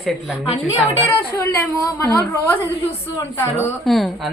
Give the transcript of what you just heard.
అన్ని ఒకటే రోజు చూడలేము, మన వాళ్ళు రోజు ఎదురు చూస్తూ ఉంటారు.